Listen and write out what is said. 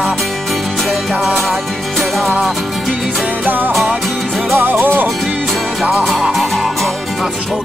Gisela, Gisela, Gisela, Gisela, oh Gisela.